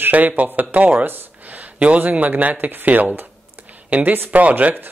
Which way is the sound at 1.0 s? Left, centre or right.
Right.